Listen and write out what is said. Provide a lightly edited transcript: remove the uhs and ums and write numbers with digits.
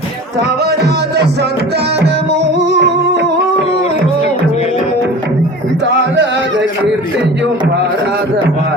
தவறாத சந்தானமும் தாழாத கீர்த்தியும் மாறாத.